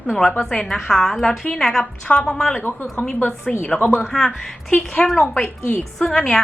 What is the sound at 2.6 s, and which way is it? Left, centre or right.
Speech, left.